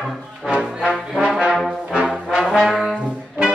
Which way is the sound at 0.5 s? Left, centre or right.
Centre.